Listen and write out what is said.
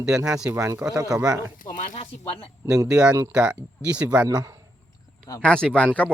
เดือน50วันก็เท่ากับว่า ประมาณ50วันน่ะ 1 เดือนกับ20วันเนาะ ครับ 50วันเขา